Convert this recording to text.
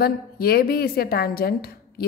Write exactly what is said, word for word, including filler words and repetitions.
A B is a tangent.